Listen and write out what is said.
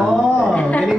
Oh, galing.